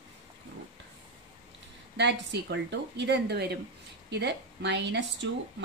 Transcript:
Root. That is equal to ഇതെന്ത് വരും? ഇത് -2.